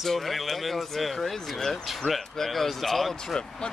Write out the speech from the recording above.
So many lemons. That guy was so crazy, man. Trip. That guy was a total trip.